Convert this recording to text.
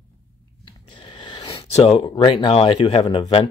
So right now I do have an event